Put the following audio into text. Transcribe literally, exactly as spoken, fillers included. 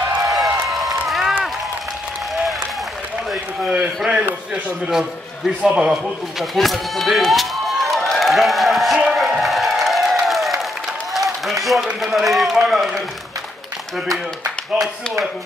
Pateikt, ka Preiļos tiešām ir vislabākā publika, kur mēs esam bijuši. Gan, gan šogad, gan šogad, gan arī pagājušajā gadā. Te bija daudz cilvēku.